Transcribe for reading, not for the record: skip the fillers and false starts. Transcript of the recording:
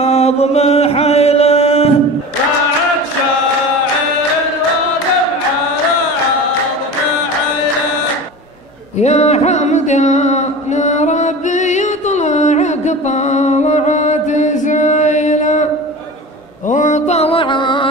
عظم حيله. طلعت شاعر واقف على عظم حيله. يا حمدان ربي يطلعك طلعت زيلة وطلعت.